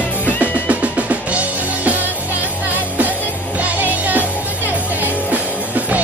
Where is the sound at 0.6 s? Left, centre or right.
Right.